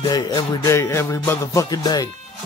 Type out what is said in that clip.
Day, every day, every motherfucking day.